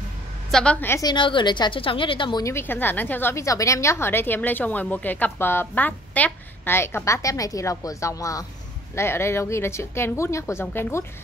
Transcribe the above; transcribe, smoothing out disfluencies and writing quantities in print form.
Dạ vâng, em xin gửi lời chào trân trọng nhất đến toàn bộ những vị khán giả đang theo dõi video bên em nhé. Ở đây thì em lên cho mọi người một cái cặp bát tép. Đấy, cặp bát tép này thì là của dòng đây, ở đây nó ghi là chữ Kenwood nhé, của dòng Kenwood.